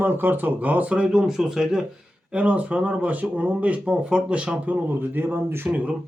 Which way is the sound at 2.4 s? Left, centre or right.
Right.